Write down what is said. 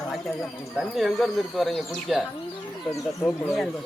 தண்ணி எங்க இருந்து எடுத்து வரீங்க குடிக்க? இந்த தோப்புல.